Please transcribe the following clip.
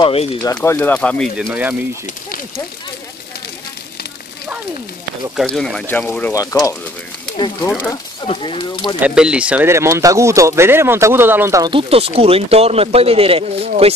Poi vedi, raccoglie la famiglia, noi amici. All'occasione mangiamo pure qualcosa. Che cosa? È bellissimo vedere Montaguto da lontano, tutto scuro intorno, e poi vedere questi.